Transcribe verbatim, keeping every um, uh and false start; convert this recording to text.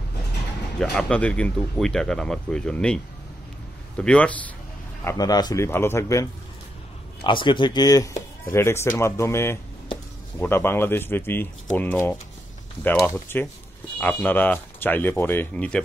যে আপনাদের কিন্তু ওই টাকার আমার প্রয়োজন নেই। তো ভিউয়ার্স, আপনারা আসলে ভালো থাকবেন। আজকে থেকে রেডেক্সের মাধ্যমে গোটা বাংলাদেশ ব্যাপী পণ্য দেওয়া হচ্ছে, আপনারা চাইলে পরে নিতে।